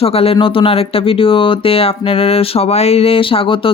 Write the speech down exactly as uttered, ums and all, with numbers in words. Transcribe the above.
সকালে নতুন আরেকটা ভিডিওতে আপনারা সবাই স্বাগত।